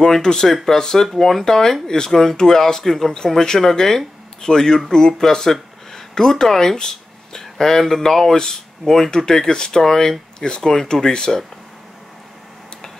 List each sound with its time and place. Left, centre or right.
0.2 s speech: centre